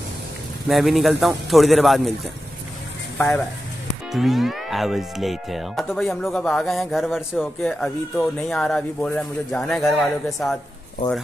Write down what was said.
मैं भी निकलता हूँ, थोड़ी देर बाद मिलते हैं, bye bye. 3 hours later. हाँ तो भाई हम लोग अब आ गए हैं घर वर से होके, अभी तो नहीं आ रहा, अभी बोल रहा है मुझे जाना है घर वालों के साथ। और।